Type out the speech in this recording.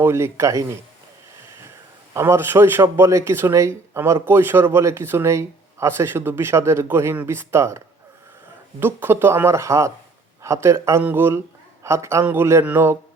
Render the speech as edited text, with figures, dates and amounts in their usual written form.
মৌলিক কাহিনী। আমার শৈশব বলে কিছু নেই, আমার কৈশোর বলে কিছু নেই, আছে শুধু বিষাদের গহীন বিস্তার। দুঃখ তো আমার হাত, হাতের আঙ্গুল, হাত আঙ্গুলের নখ।